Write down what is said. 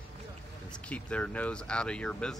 Just keep their nose out of your business.